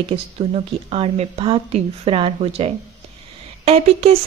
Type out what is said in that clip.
के सुतूनों की आड़ में भागती हुई फरार हो जाए। एपिक के।